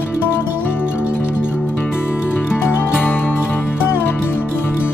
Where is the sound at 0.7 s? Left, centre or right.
Left.